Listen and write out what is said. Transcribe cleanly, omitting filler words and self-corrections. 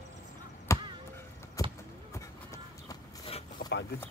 Kapagod.